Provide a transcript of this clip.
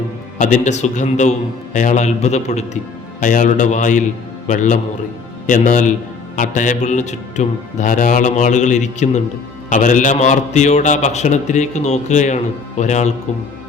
അതിന്റെ സുഗന്ധവും അയാൾ അത്ഭുതപ്പെടുത്തി. അയാളുടെ വായിൽ വെള്ളമൂറി. എന്നാൽ ആ ടേബിളിന് ചുറ്റും ധാരാളം ആളുകൾ ഇരിക്കുന്നുണ്ട്. അവരെല്ലാം ആർത്തിയോടെ ആ ഭക്ഷണത്തിലേക്ക് നോക്കുകയാണ്. ഒരാൾക്കും